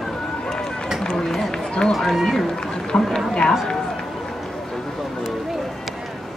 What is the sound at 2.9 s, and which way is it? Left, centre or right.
Speech, left.